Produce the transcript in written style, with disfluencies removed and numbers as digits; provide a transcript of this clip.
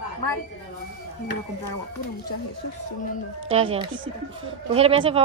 Mari. Voy a comprar agua pura, muchas Jesús. Gracias. Mujer, me hace favor.